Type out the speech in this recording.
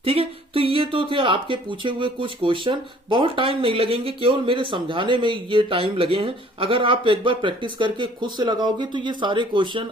ठीक है, तो ये तो थे आपके पूछे हुए कुछ क्वेश्चन। बहुत टाइम नहीं लगेंगे, केवल मेरे समझाने में ये टाइम लगे हैं। अगर आप एक बार प्रैक्टिस करके खुद से लगाओगे तो ये सारे क्वेश्चन।